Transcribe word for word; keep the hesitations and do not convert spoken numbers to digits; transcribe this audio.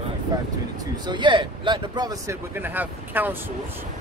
five twenty-two. So yeah, like the brother said, we're gonna have councils.